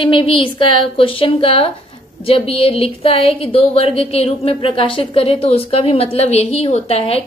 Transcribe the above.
में भी इसका क्वेश्चन का जब ये लिखता है कि दो वर्ग के रूप में प्रकाशित करे तो उसका भी मतलब यही होता है।